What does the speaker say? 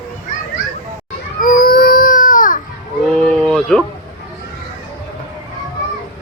ઓ જો.